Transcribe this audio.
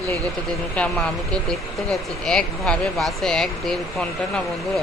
লেগেছে। যেদিনকে মামিকে দেখতে গেছি, একভাবে বাসে 1-1.5 ঘন্টা না বন্ধুরা।